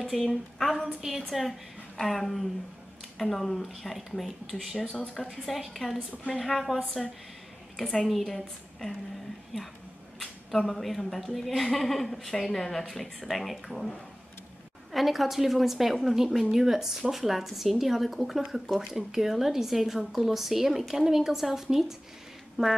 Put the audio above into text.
Meteen avondeten. En dan ga ik mij douchen, zoals ik had gezegd. Ik ga dus ook mijn haar wassen. Because I need it. En ja, dan maar weer in bed liggen. Fijne Netflix, denk ik gewoon. En ik had jullie volgens mij ook nog niet mijn nieuwe sloffen laten zien. Die had ik ook nog gekocht in Keulen. Die zijn van Colosseum. Ik ken de winkel zelf niet. Maar